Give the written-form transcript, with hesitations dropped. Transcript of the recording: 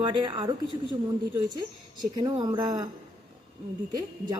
ওয়ার্ডের আরও কিছু কিছু মন্দির রয়েছে, সেখানেও আমরা দিতে যাব।